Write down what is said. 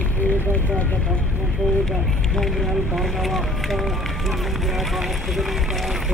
Монреал.